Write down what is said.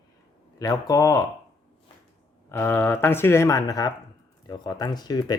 แล้วก็ตั้งชื่อให้มันนะครับ เดี๋ยวขอตั้งชื่อเป็น